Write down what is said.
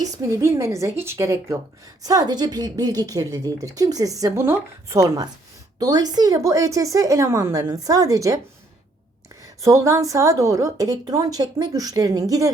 İsmini bilmenize hiç gerek yok. Sadece bilgi kirliliğidir. Kimse size bunu sormaz. Dolayısıyla bu ETS elemanlarının sadece soldan sağa doğru elektron çekme güçlerinin giderek